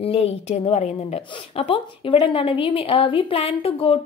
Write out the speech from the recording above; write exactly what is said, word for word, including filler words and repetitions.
late എന്ന് പറയുന്നുണ്ട്. അപ്പോൾ ഇവിടെ എന്താണ്? We we plan to go.